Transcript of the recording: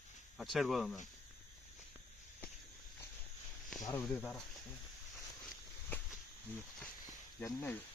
అటు సైడ్ పోదాం. దారా ఉదయ దారా. ఇవన్నీ.